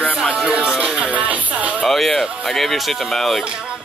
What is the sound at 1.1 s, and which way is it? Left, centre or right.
Music, right.